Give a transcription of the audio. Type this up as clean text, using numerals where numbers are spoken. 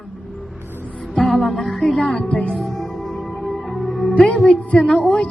Стала нахилятись, дивиться на очі.